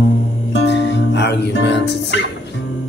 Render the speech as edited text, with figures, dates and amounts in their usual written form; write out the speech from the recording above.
Argumentative.